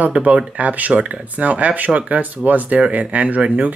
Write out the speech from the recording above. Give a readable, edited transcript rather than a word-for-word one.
Talked about app shortcuts. Now app shortcuts was there in Android Nougat.